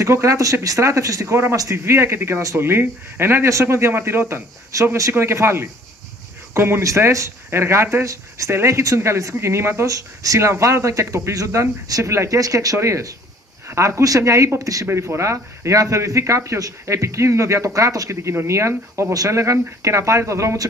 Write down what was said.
Κράτος επιστράτευσε στη χώρα μας τη βία και την καταστολή ενάντια σε όποιον διαμαρτυρόταν, σε όποιον σήκωνε κεφάλι. Κομμουνιστές, εργάτες, στελέχη του συνδικαλιστικού κινήματος συλλαμβάνονταν και εκτοπίζονταν σε φυλακές και εξορίες. Αρκούσε μια ύποπτη συμπεριφορά για να θεωρηθεί κάποιος επικίνδυνο για το κράτος και την κοινωνία, όπως έλεγαν, και να πάρει τον δρόμο της.